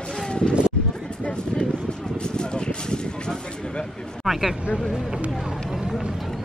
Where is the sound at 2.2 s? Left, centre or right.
Left.